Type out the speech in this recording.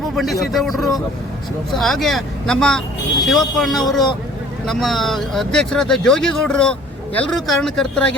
ಬಂಡಿ ಸಿದ್ದೇಗೌಡರು, ಹಾಗೆ ನಮ್ಮ ಶಿವಪ್ಪಣ್ಣವರು, ನಮ್ಮ ಅಧ್ಯಕ್ಷರಾದ ಜೋಗಿಗೌಡರು ಎಲ್ಲರೂ ಕಾರಣಕರ್ತರಾಗಿ.